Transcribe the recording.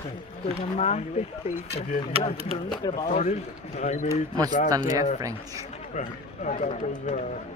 Coisa mais perfeita. Mostrando ali à frente.